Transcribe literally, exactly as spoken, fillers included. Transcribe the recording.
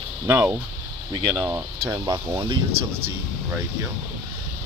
Now we're gonna turn back on the utility right here.